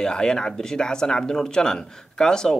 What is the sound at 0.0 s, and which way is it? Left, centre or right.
Speech, centre.